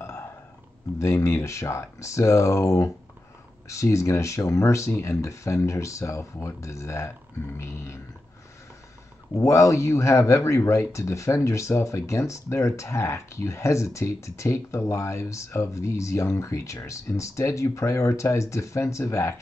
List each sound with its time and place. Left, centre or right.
0.9 s speech: left
9.3 s speech: left